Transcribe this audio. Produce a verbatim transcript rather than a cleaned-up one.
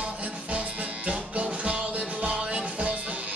Enforcement, don't go calling law enforcement.